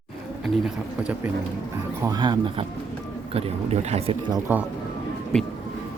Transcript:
อันนี้นะครับก็จะเป็นข้อห้ามนะครับ ก็เดี๋ยวถ่ายเสร็จเราก็ ปิด